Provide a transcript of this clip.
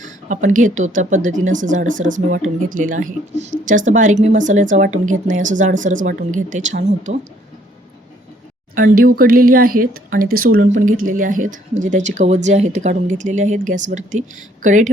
आपण घेतो त्या पद्धतीनं असं जाडसरच मी वाटून घेतलेलं आहे. जास्त बारीक मी मसाल्याचा वाटून घेत नाही, असं जाडसरच वाटून घेते, छान होतो. अंडी उकडलेली आहेत आणि ते सोलून पण घेतलेले आहेत, म्हणजे त्याचे कवच जे आहे ते काढून घेतलेले आहेत. गॅसवरती कढई.